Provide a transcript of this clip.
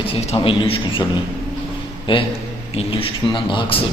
Tam 53 gün sürdü. Ve 53 günden daha kısa.